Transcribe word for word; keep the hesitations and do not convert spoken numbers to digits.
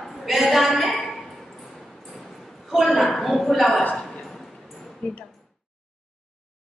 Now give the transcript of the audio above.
व्यवधान में खोलना, मुंह खुला हुआ।